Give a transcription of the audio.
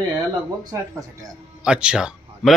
है लगभग 60-65 हजार। अच्छा, मतलब।